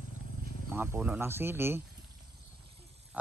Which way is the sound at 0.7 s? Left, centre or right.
Centre.